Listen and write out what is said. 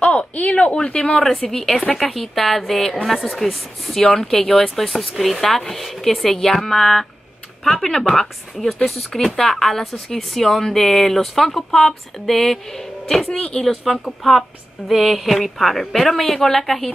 Oh, y lo último, recibí esta cajita de una suscripción que yo estoy suscrita, que se llama Pop in a Box. Yo estoy suscrita a la suscripción de los Funko Pops de Disney y los Funko Pops de Harry Potter. Pero me llegó la cajita.